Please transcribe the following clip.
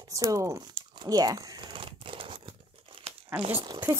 So, yeah. I'm just putting